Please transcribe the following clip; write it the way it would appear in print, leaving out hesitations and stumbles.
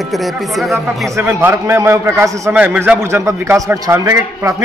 देखते रहिए P7 P7 Bharat में मैं हूं प्रकाश। इस समय मिर्जापुर जनपद विकासखंड 96 के प्राथमिक।